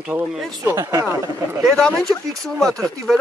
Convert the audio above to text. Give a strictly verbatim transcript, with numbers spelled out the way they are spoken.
Եվ վսյո։ Այդ ամեն ինչը ֆիքսվում է թղթի վրա։